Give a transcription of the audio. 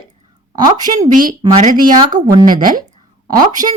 Option B மறதியாக உண்ணுதல். Option.